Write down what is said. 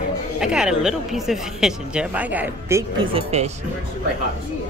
I got a little piece of fish, and Jeremiah got a big piece of fish.